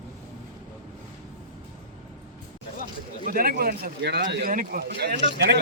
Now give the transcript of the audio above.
వెనక్కి పోదండి సార్, వెనక్కి.